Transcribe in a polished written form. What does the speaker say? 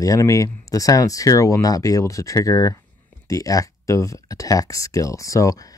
The enemy, the silenced hero will not be able to trigger the active attack skill. So